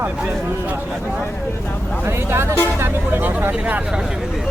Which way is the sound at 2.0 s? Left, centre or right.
Right.